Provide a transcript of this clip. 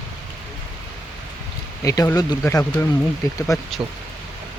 এটা হলো দুর্গা ঠাকুরের মুখ, দেখতে পাচ্ছ।